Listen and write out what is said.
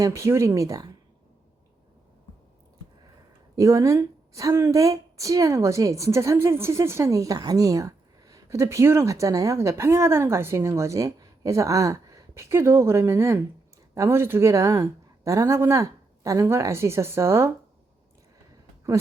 그냥 비율입니다. 이거는 3대 7이라는 거지 진짜 3cm, 7cm라는 얘기가 아니에요. 그래도 비율은 같잖아요. 그러니까 평행하다는 거 알 수 있는 거지. 그래서 아, PQ도 그러면은 나머지 두 개랑 나란하구나 라는 걸 알 수 있었어. 그러면